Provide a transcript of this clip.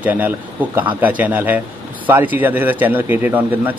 Channel, वो कहाँ का चैनल है, तो सारी चीज़ें देख सकते हैं। Channel created on कितना।